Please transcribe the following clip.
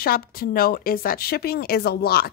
Shop to note is that shipping is a lot.